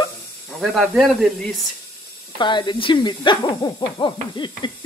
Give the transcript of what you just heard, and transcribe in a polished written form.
Uma verdadeira delícia. Para de imitar o homem.